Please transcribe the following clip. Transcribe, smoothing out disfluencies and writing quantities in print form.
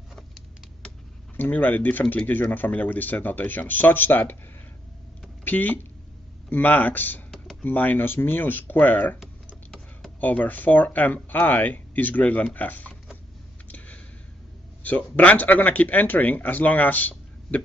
Let me write it differently in case you're not familiar with this set notation, such that P max minus mu square over 4mi is greater than F. So brands are going to keep entering as long as the